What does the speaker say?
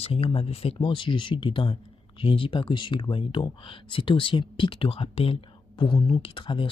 Seigneur m'avait faite. Moi aussi, je suis dedans. Je ne dis pas que je suis éloigné. Donc, c'était aussi un pic de rappel pour nous qui traversons.